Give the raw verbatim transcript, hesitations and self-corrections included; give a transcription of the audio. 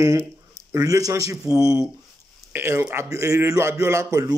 Relationship Erelú Abíọ́lá pẹ̀lú.